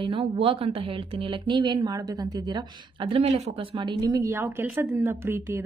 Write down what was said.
work ಅಂತ ಹೇಳ್ತೀನಿ. Like ನೀವೇನು ಮಾಡಬೇಕಂತಿದ್ದೀರಾ ಅದ್ರ ಮೇಲೆ ಫೋಕಸ್ ಮಾಡಿ. ನಿಮಗೆ ಯಾವ ಕೆಲಸದಿಂದ ಪ್ರೀತಿ ಇದೆ.